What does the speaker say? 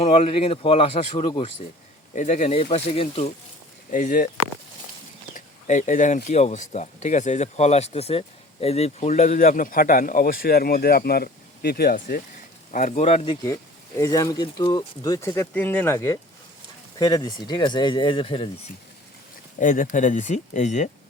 Already কিন্তু ফল আসা শুরু করছে। এই দেখেন এই পাশে কিন্তু এই যে এই দেখেন কি অবস্থা, ঠিক আছে। এই যে ফল আসতেছে, এই যে ফুলটা যদি আপনি ফাটান অবশ্যই এর মধ্যে আপনার পেঁপে আছে। আর গোড়ার দিকে এই যে আমি কিন্তু 2 থেকে 3 দিন আগে ফেলে দিছি, ঠিক আছে। এই যে ফেলে দিছি, এই যে ফেলে দিছি, এই যে।